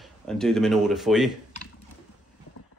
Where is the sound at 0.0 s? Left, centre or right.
Centre.